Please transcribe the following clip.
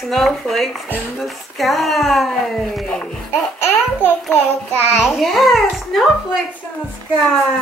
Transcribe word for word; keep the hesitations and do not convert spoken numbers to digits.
Snowflakes in the sky. Yes, snowflakes in the sky.